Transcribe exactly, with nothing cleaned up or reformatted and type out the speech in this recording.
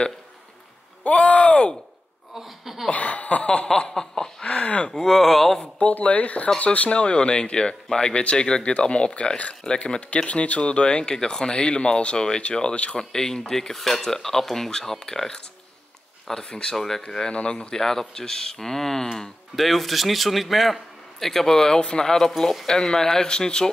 Wow! Wow, halve pot leeg. Gaat zo snel joh in één keer. Maar ik weet zeker dat ik dit allemaal opkrijg. Lekker met kipsnitzel er doorheen. Kijk, dat gewoon helemaal zo, weet je wel. Dat je gewoon één dikke vette appelmoeshap krijgt. Ah, dat vind ik zo lekker, hè. En dan ook nog die aardappeltjes. Mmm. D hoeft de schnitzel niet meer. Ik heb al de helft van de aardappelen op en mijn eigen schnitzel.